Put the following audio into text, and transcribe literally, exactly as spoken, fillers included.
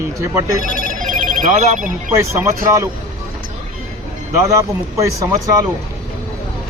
చేపట్టి దాదాపు ముప్పై సంవత్సరాలు దాదాపు ముప్పై సంవత్సరాలు.